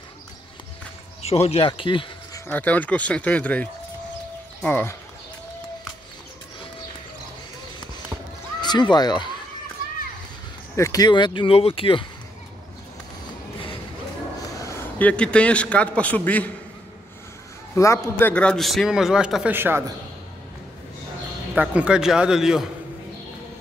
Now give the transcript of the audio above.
Deixa eu rodear aqui até onde que eu entrei. Ó. Assim vai, ó. E aqui eu entro de novo aqui, ó. E aqui tem a escada para subir lá pro degrau de cima, mas eu acho que tá fechada. Tá com cadeado ali, ó.